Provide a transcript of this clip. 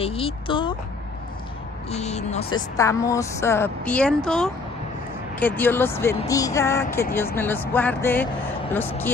Y nos estamos viendo. Que Dios los bendiga, que Dios me los guarde. Los quiero.